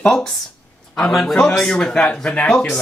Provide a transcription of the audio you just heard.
Folks, I'm unfamiliar with that vernacular.